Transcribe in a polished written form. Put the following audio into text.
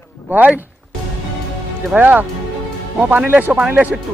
ভাই, যে ভাইয়া, ও পানি লেসো, পানি লেসো একটু।